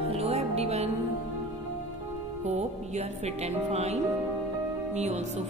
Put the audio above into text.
Hello everyone. Hope you are fit and fine. Me also.